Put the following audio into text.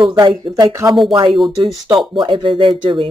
They come away or do stop whatever they're doing.